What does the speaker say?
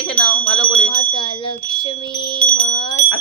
দেখে নাও ভালো করে। মাতা লক্ষ্মী মা। আর।